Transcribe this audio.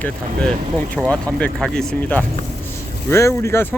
담배 홍초와 담배각이 있습니다. 왜 우리가